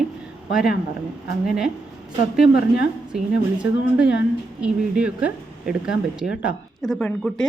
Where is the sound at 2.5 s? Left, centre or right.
Left.